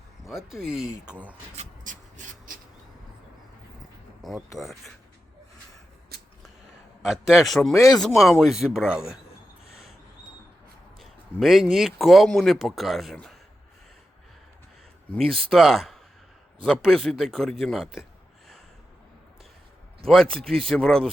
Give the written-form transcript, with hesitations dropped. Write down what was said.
Матвійко. Отак. А те, що ми з мамою зібрали, ми нікому не покажемо. Міста. Записуйте координати. 28 градусів.